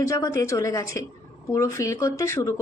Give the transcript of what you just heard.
জগতে চলে গেছে, পুরো ফিল করতে শুরু।